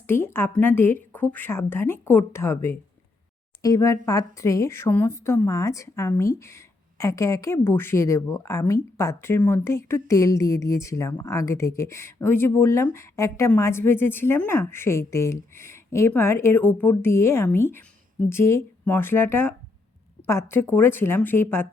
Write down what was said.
আপনাদের খুব সাবধানে করতে হবে। এবার পাত্রে সমস্ত মাছ আমি একে একে বসিয়ে দেব। আমি পাত্রের মধ্যে একটু তেল দিয়ে দিয়েছিলাম আগে থেকে, ওই যে বললাম একটা মাছ ভেজেছিলাম না, সেই তেল। এবার এর ওপর দিয়ে আমি যে মশলাটা পাত্রে করেছিলাম সেই পাত্র।